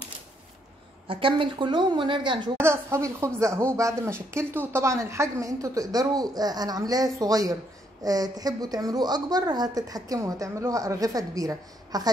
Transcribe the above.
هكمل كلهم ونرجع نشوف. هذا أصحابي الخبز اهو بعد ما شكلته. طبعا الحجم انتوا تقدروا، أنا عاملاه صغير، تحبوا تعملوه أكبر هتتحكموا، هتعملوها ارغفه كبيرة.